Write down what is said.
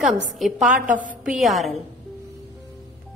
Becomes a part of PRL.